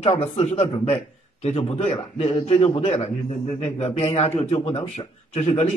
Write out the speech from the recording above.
照着40的准备，这就不对了，这就不对了，你那个边压就不能使，这是个例。